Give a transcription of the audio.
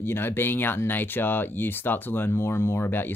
Being out in nature, you start to learn more and more about